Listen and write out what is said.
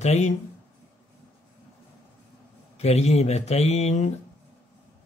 كريمتين.